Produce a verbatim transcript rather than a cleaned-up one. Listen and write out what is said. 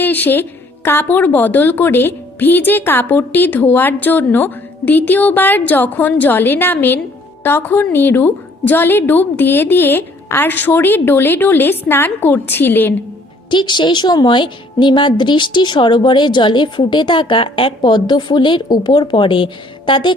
এসে কাপড় বদল করে ভিজে কাপড়টি ধোয়ার জন্য দ্বিতীয়বার যখন জলে নামেন, তখন নীরু জলে ডুব দিয়ে দিয়ে আর শরীর ডলে ডলে স্নান করছিলেন। ঠিক সেই সময় নিমার দৃষ্টি সরোবরের জলে ফুটে থাকা এক পদ্মফুলের উপর পড়ে। তাতে।